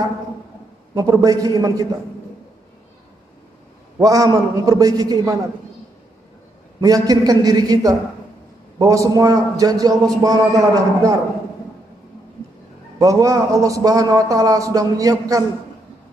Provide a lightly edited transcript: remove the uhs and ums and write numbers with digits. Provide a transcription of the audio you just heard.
Memperbaiki iman kita. Wa amanu, memperbaiki keimanan. Meyakinkan diri kita bahwa semua janji Allah Subhanahu wa taala adalah benar. Bahwa Allah Subhanahu wa taala sudah menyiapkan.